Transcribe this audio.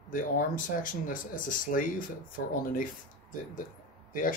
The arm section, this is a sleeve for underneath the